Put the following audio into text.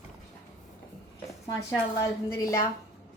മാഷാ അല്ലാഹ്, അൽഹംദുലില്ലാ.